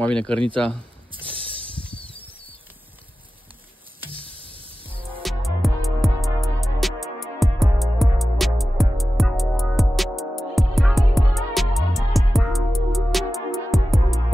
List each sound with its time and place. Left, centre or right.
0.0 s speech: centre
0.6 s a sound: centre
4.2 s music: centre
5.2 s music: centre